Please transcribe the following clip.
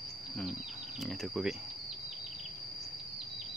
Thưa quý vị.